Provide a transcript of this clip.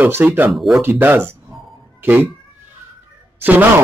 Of Satan, what he does. Okay. So now